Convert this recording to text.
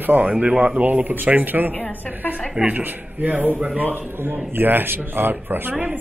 Fine, they light them all up at the same time. Yeah, so press And you just... Yeah, all red lights will come on. Yes, I press one.